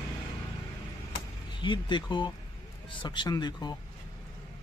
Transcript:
Heat देखो, suction देखो।